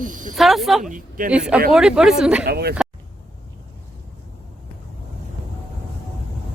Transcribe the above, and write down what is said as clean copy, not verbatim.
살았어? 있겠는데요. 아, 볼 있으면 돼. 가보겠습니다.